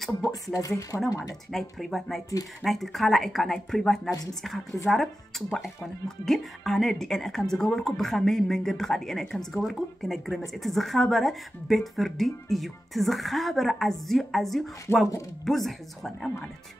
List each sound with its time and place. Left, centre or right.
0.3 s speech: left
1.5 s speech: centre
4.1 s speech: left
4.9 s speech: centre
14.9 s speech: left
15.4 s speech: centre